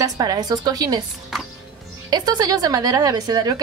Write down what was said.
Para esos cojines. Estos sellos de madera de abecedario que